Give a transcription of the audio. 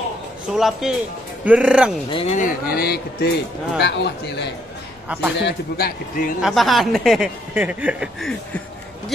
Sulap ki blereng. Ngene gede, buka wah cilik. Apa? Cilik dibuka gede ngono. Apane?